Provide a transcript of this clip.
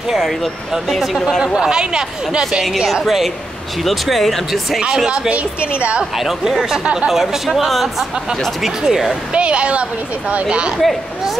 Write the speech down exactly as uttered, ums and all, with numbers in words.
Care. You look amazing no matter what. I know. No, thank I'm saying you you. look great. She looks great. I'm just saying she looks I love great. being skinny though. I don't care. She can look however she wants. Just to be clear. Babe, I love when you say stuff like that. You look great. I'm just